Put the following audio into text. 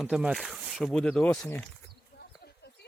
Сантиметрів. Що буде до осені?